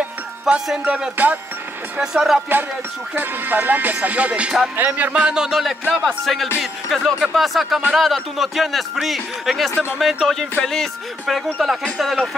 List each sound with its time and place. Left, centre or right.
0.5 s a man's voice: centre
0.8 s music: centre
2.0 s speech: centre
3.2 s music: right
5.1 s a man's voice: centre